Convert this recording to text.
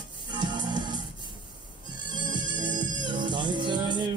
Stanice menjaju.